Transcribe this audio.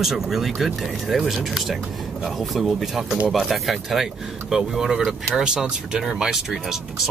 Was a really good day. Today was interesting. Hopefully we'll be talking more about that kind tonight. But we went over to Paraisons for dinner. My street hasn't been